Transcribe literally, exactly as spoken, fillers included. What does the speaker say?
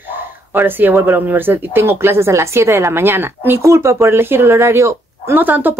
Ahora sí ya vuelvo a la universidad y tengo clases a las siete de la mañana. Mi culpa por elegir el horario, no tanto.